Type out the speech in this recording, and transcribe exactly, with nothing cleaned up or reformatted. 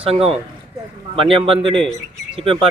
సంఘం మన్యం బంద్ని సిపిఎం.